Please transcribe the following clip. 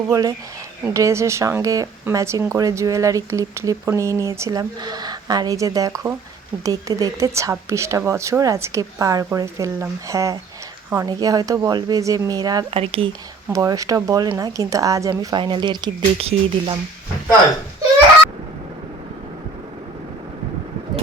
বলে ড্রেসের সঙ্গে ম্যাচিং করে জুয়েলারি ক্লিপ টিউলিপও নিয়ে নিয়েছিলাম। আর এই যে দেখো, দেখতে দেখতে 26টা বছর আজকে পার করে ফেললাম। হ্যাঁ, অনেকে হয়তো বলবে যে মেয়েরা আর কি বয়সটা বলে না, কিন্তু আজ আমি ফাইনালি আর কি দেখিয়ে দিলাম। তাই।